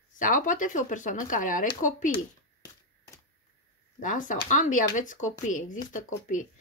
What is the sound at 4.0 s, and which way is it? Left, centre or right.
Speech, left.